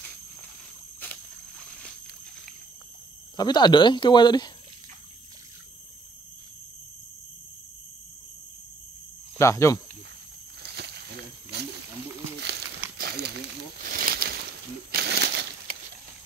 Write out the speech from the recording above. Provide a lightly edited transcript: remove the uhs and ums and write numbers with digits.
Tapi tak ado ike wai tadi. Dah, jom. Rambut ni payah dia nak keluar.